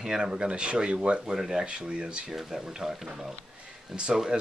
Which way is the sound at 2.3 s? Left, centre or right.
Centre.